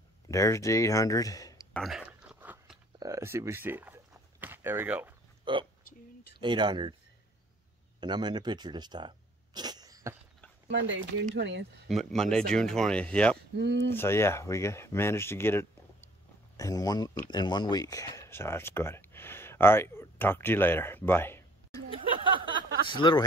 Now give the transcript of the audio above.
There's the 800. See if we see it. There we go. Oh, 800. And I'm in the picture this time. Monday, June 20th. Monday, June 20th. Yep. So yeah, we managed to get it in one week. So that's good. All right. Talk to you later. Bye. It's a little.